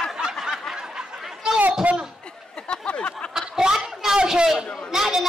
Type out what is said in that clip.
Ade wɔ pono. Akwadaa no nyɛ wo hwee na ade no.